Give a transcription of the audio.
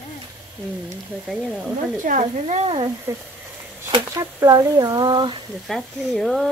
Ừ, rồi cái như là nó chờ thế nè. Sắp lo đi rồi. Được cá thì.